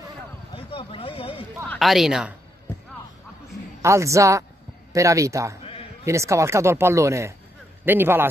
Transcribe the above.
Arena alza per Avita, viene scavalcato al pallone. Danny Palacio.